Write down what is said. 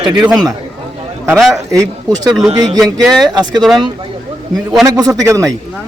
এরকম না, তারা এই পোস্টের লোক এই গ্যাংকে আজকে ধরেন অনেক বছর থেকে নাই।